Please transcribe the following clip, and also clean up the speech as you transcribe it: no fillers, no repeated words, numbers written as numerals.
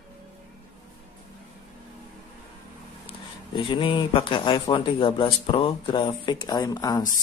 Di sini pakai iPhone 13 Pro grafik AMAS.